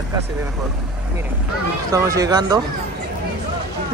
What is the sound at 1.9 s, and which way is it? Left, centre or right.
Speech, centre.